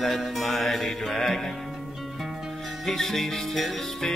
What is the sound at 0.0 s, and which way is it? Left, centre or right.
Music, centre.